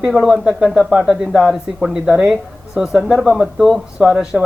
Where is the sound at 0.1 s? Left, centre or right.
Centre.